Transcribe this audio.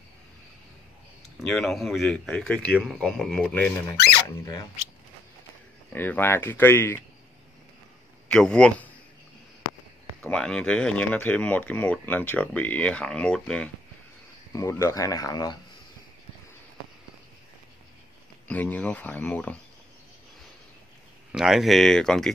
Như nó không có gì. Đấy, cây kiếm có một một lên này này, các bạn nhìn thấy không? Và cái cây kiểu vuông, các bạn nhìn thấy hình như nó thêm một cái một, lần trước bị hỏng một này, một được hay là hỏng rồi, hình như có phải một không? Đấy thì còn cái.